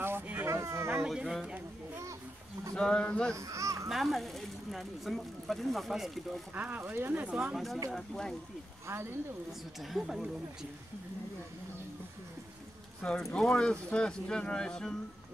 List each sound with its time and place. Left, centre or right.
0.0 s a sound: right
0.5 s a sound: right
0.9 s speech: centre
2.7 s speech: centre
3.3 s speech: right
3.9 s speech: centre
6.5 s speech: right
7.2 s speech: centre
7.5 s speech: centre
9.8 s speech: centre
13.0 s speech: centre